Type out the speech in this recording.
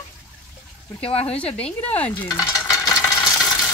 Porque o arranjo é bem grande.